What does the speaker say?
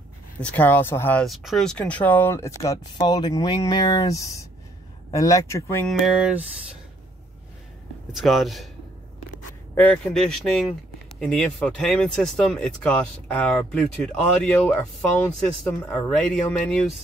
This car also has cruise control. It's got folding wing mirrors, electric wing mirrors. It's got air conditioning in the infotainment system. It's got our Bluetooth audio, our phone system, our radio menus.